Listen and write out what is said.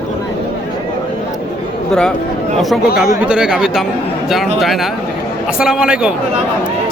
বন্ধুরা, অসংখ্য গাভীর ভিতরে গাভীর দাম জানানো যায় না। আসসালামু আলাইকুম।